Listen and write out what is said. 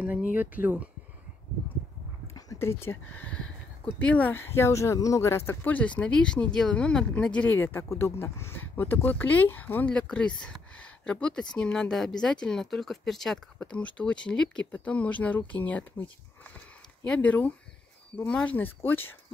На нее тлю. Смотрите, купила. Я уже много раз так пользуюсь, на вишне делаю, но на деревья так удобно. Вот такой клей, он для крыс. Работать с ним надо обязательно только в перчатках, потому что очень липкий, потом можно руки не отмыть. Я беру бумажный скотч.